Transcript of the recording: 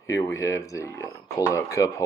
Here we have the pull-out cup